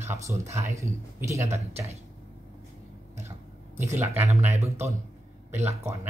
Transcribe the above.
ครับส่วนท้ายคือวิธีการตัดสินใจ นะครับนี่คือหลักการทำนายเบื้องต้นเป็นหลักก่อนนะ